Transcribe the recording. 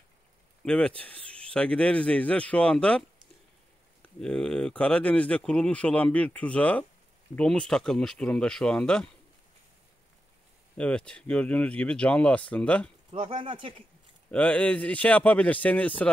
Evet saygıdeğer izleyiciler, şu anda Karadeniz'de kurulmuş olan bir tuzağa domuz takılmış durumda şu anda. Evet, gördüğünüz gibi canlı aslında. Kulaklarından çek. Şey yapabilir, seni ısırabilir.